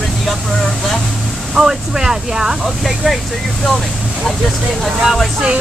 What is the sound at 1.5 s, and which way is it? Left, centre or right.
Speech, centre.